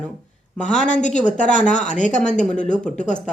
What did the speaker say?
మహానందికి ఉత్తరాన అనేక మంది మునులు పుట్టుకొస్తారు.